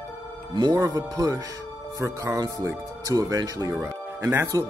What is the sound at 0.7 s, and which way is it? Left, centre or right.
Speech, right.